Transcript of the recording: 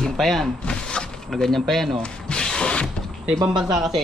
Pa yan. Ganyan pa yan, oh. Sa ibang bansa kasi,